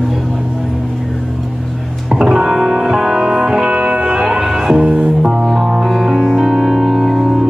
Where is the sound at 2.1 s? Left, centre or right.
Right.